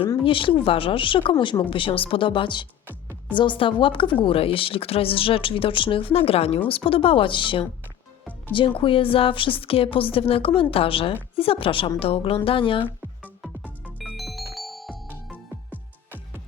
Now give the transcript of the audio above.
Jeśli uważasz, że komuś mógłby się spodobać. Zostaw łapkę w górę, jeśli któraś z rzeczy widocznych w nagraniu spodobała Ci się. Dziękuję za wszystkie pozytywne komentarze i zapraszam do oglądania.